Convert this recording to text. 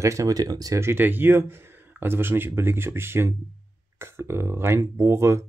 Rechner steht ja hier, also wahrscheinlich überlege ich, ob ich hier reinbohre.